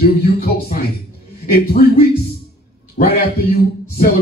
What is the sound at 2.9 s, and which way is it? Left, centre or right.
A man's voice, left.